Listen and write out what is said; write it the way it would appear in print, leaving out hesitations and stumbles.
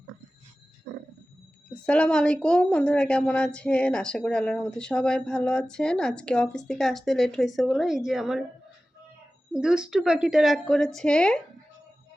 আসসালামু আলাইকুম বন্ধুরা, কেমন আছেন? আশা করি আল্লাহর রহমতে সবাই ভালো আছেন। আজকে অফিস থেকে আসতে লেট হয়েছে বলে এই যে আমার দুষ্টু পাখিটা রাগ করেছে।